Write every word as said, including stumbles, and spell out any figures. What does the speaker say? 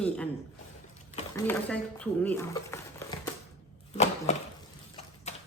นี่อัน อันนี้เอาใส่ถุงนี่เอา